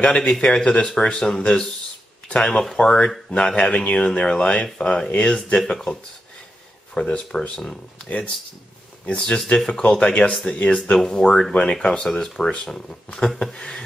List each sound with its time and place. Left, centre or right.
0.0 s speech: left
5.1 s speech: left
7.1 s speech: left
11.0 s speech: centre